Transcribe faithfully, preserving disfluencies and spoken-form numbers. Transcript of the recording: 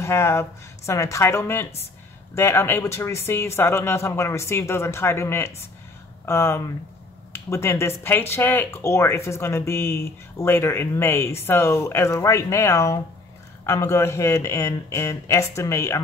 Have some entitlements that I'm able to receive. So I don't know if I'm gonna receive those entitlements um, within this paycheck or if it's gonna be later in May. So as of right now, I'm gonna go ahead and, and estimate I'm